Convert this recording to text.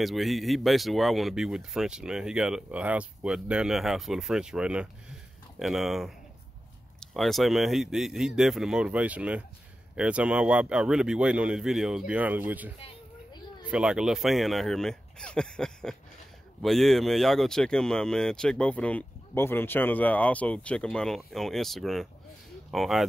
With he basically where I want to be with the Frenchies, man. He got a house, well, down there, house full of Frenchies right now. And like I say, man, he definitely motivation, man. Every time I really be waiting on his videos, to be honest with you. Feel like a little fan out here, man. But yeah, man, y'all go check him out, man. Check both of them channels out. Also check them out on Instagram, on IG.